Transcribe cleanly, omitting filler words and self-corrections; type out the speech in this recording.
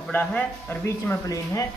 कपड़ा है और बीच में प्लेन है।